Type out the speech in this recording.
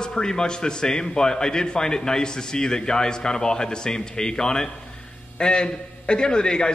Pretty much the same, but I did find it nice to see that guys kind of all had the same take on it. And at the end of the day, guys,